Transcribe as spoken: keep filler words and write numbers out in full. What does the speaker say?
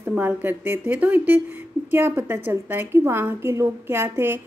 इस्तेमाल करते थे। तो इट क्या पता चलता है कि वहाँ के लोग क्या थे।